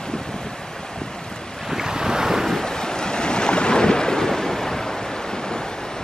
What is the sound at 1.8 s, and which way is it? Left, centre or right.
Waves, centre.